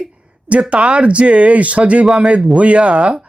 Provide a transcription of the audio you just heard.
যে তার যে এই সজীব আহমেদ ভূঁইয়া